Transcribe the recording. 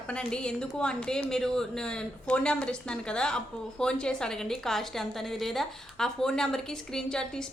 చెప్పనండి. ఎందుకు అంటే మీరు ఫోన్ నెంబర్ ఇస్తున్నాను కదా, ఫోన్ చేసి అడగండి కాస్ట్ ఎంత అనేది, లేదా ఆ ఫోన్ నెంబర్కి స్క్రీన్ షాట్ తీసి.